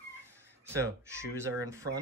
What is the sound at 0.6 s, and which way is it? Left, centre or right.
Speech, centre.